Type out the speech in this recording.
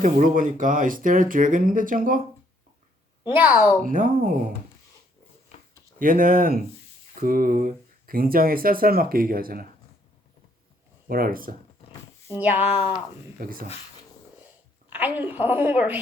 물어보니까 Is there a dragon in the jungle? No. No. 얘는 그 굉장히 쌀쌀맞게 얘기하잖아. 뭐라 그랬어? Yum. 여기서. I'm hungry.